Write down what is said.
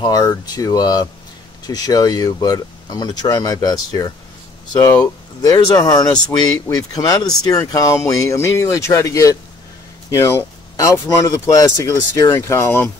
Hard to show you, but I'm going to try my best here. So there's our harness. We've come out of the steering column. We immediately try to get, you know, out from under the plastic of the steering column.